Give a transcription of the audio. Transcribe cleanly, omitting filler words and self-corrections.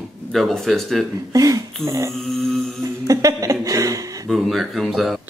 Double fist it and boom, there it comes out.